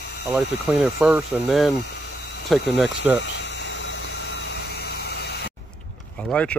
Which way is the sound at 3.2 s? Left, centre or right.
Left.